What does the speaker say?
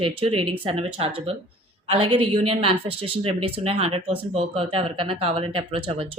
చేయొచ్చు. రీడింగ్స్ అనేవి చార్జబుల్. అలాగే reunion manifestation remedies ఉన్నాయి. 100% వర్క్ అవుతాయి. ఎవరికైనా కావాలంటే అప్రోచ్ అవ్వచ్చు.